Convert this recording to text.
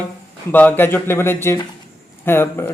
বা গ্র্যাজুয়েট লেভেলের যে।